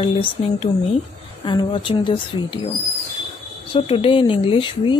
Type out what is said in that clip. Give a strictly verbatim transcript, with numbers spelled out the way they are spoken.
Listening to me and watching this video. So today in English we